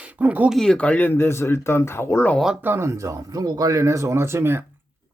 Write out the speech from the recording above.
그럼 거기에 관련돼서 일단 다 올라왔다는 점. 중국 관련해서 오늘 아침에